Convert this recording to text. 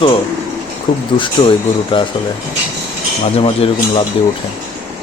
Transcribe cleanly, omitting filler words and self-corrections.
তো খুব দুষ্ট এই গরুটা আসলে, মাঝে মাঝে এরকম লাফ দিয়ে ওঠে।